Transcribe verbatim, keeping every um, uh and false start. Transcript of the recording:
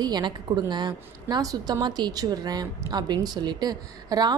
எனக்கு கொடுங்க, நான் சுத்தமாக தேய்ச்சி விடுறேன் அப்படின்னு சொல்லிட்டு ராம்.